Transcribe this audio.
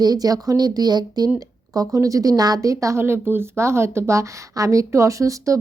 যখনই দুই একদিন কখনো যদি না দিই তাহলে বুঝবা হয়তো বা আমি একটু অসুস্থ।